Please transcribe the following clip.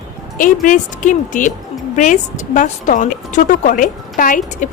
এই ব্রেস্ট ক্রিমটি ব্রেস্ট বা স্তন ছোট করে, টাইট।